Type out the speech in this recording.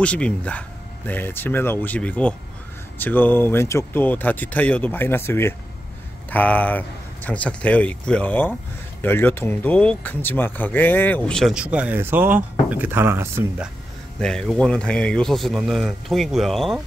50입니다. 네, 7m 50이고 지금 왼쪽도 다 뒷타이어도 마이너스 휠 다 장착되어 있고요. 연료통도 큼지막하게 옵션 추가해서 이렇게 달아놨습니다. 네, 요거는 당연히 요소수 넣는 통이고요.